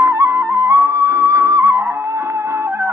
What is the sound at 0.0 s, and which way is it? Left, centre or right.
Music, right.